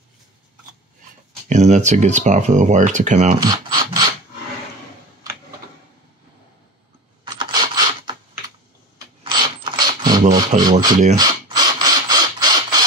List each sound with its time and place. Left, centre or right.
1.5 s speech: right
3.3 s mechanisms: centre
7.2 s computer keyboard: centre
8.9 s keys jangling: centre
10.6 s speech: centre
11.1 s mechanisms: centre